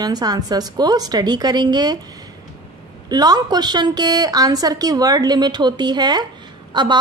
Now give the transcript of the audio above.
Answers को study करेंगे। Long question के आंसर की वर्ड लिमिट होती है।